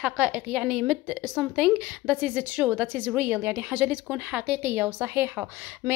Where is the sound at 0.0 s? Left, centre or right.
Centre.